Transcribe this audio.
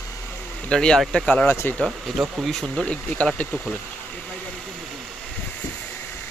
এটার এই আরেকটা কালার আছে, এটাও খুবই সুন্দর। এই কালারটা একটু খোলেন।